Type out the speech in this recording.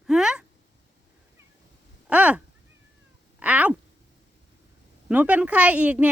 ฮะ เออ เอา หนูเป็นใครอีกเนี่ย